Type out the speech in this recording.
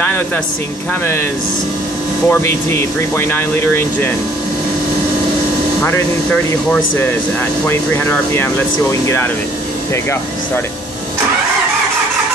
Dyno testing Cummins 4BT 3.9 liter engine, 130 horses at 2300 RPM. Let's see what we can get out of it. Okay, go, start it.